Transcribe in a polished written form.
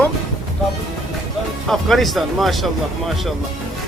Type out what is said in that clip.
Afganistan, maşallah, maşallah.